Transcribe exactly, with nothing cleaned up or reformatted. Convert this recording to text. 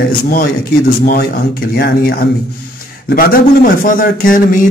Is my، أكيد is my uncle يعني عمي. اللي بعدها بيقول my father can meet.